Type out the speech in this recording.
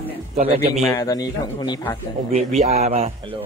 ตอนแรกจะมี ตอนนี้ช่วงนี้พัก VR มา